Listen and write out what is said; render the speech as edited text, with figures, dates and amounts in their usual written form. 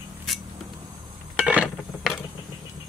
(no speech)